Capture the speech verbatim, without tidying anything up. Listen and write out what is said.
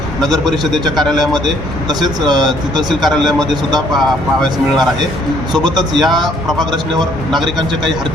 नगर परिषदेच्या कार्यालयामध्ये तसेच अ, तहसील कार्यालयामध्ये सुद्धा पा पाहावयास मिळणार आहे. सोबतच या प्रभाग रचनेवर नागरिकांचे काही हरकत.